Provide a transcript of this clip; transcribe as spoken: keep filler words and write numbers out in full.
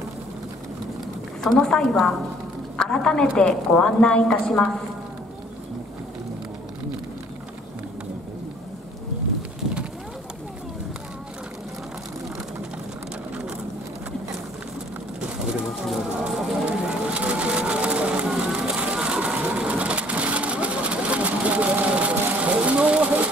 その際は改めてご案内いたします。